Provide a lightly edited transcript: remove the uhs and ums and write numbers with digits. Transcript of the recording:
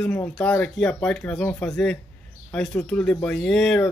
Desmontar aqui a parte que nós vamos fazer a estrutura de banheiro.